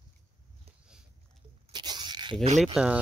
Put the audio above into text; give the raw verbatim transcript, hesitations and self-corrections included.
Thì cái clip.